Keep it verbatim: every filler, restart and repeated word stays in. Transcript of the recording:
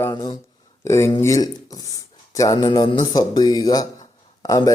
ആണ് എങ്കിൽ ചാനൽ ഒന്ന് സബ് ചെയ്യുക. ആ.